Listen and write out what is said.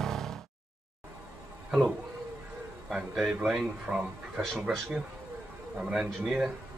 Hello, I'm Dave Lane from Professional Rescue. I'm an engineer.